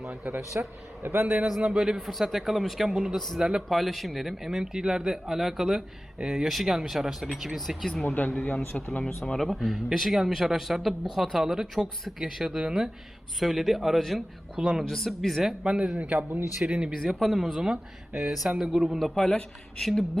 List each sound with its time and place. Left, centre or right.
0.1 s speech: right
1.0 s a man's voice: right
1.7 s speech: centre
8.0 s speech: left
8.7 s speech: centre
14.8 s speech: centre
15.6 s speech: centre
16.0 s a man's voice: right
16.6 s speech: centre
17.0 s speech: centre
19.0 s speech: centre